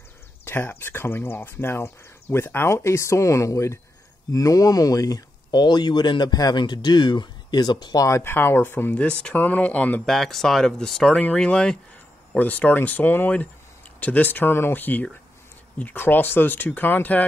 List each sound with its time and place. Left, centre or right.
0.5 s speech: left
8.2 s speech: left
10.0 s speech: centre
12.3 s speech: left